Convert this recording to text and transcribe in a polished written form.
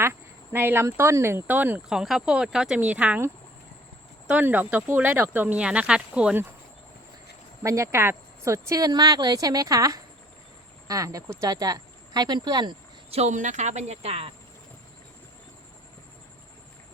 ในลำต้นหนึ่งต้นของข้าวโพดเขาจะมีทั้ง ต้นดอกตัวผู้และดอกตัวเมียนะคะทุกคน บรรยากาศสดชื่นมากเลยใช่ไหมคะ เดี๋ยวคุณจอยจะให้เพื่อนๆชมนะคะ บรรยากาศ